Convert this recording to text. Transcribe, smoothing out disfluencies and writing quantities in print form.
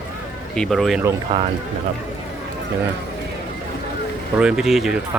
ที่บริเวณโรงทานนะครับ นะ บริเวณพิธีจุดไฟ